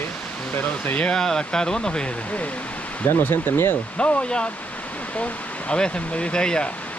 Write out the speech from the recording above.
Pero se llega a adaptar uno, fíjese. Ya no siente miedo. No, ya. A veces me dice ella,